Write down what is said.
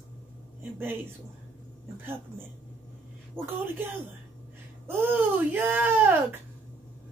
And basil and peppermint will go together. Ooh, yuck!